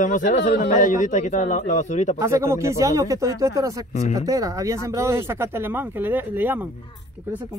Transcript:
Vamos a hacer una media ayudita y quitar la basurita. Hace como 15 años que todo esto era zacatera. Habían sembrado ese zacate alemán que le llaman, que crece como.